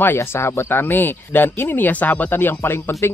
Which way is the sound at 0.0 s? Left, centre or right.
Left.